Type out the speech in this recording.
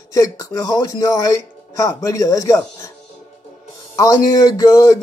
Take the home tonight. Huh, break it down. Let's go. I need a good.